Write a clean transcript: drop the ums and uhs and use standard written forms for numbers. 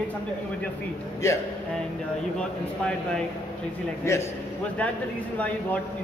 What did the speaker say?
Something new with your feet. Yeah. And you got inspired by Tracy Legs. Yes. Was that the reason why you got